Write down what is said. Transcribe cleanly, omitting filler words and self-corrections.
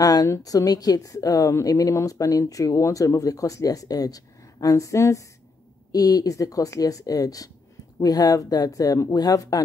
And to make it a minimum spanning tree, we want to remove the costliest edge. And since E is the costliest edge, we have that we have an